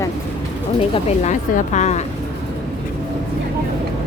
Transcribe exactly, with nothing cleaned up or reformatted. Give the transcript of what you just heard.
ตรงนี้ก็เป็นร้านเสื้อผ้า